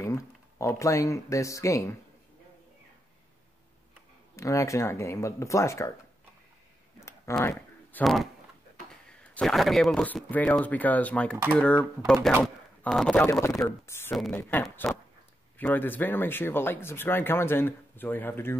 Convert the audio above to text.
While playing this game. Well, actually, not game, but the flashcart. Alright, so yeah, I'm not gonna be able to post videos because my computer broke down. Hopefully I'll get a computer soon. So, if you enjoyed this video, make sure you have a like, subscribe, comment, and that's all you have to do.